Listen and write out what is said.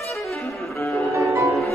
(no speech)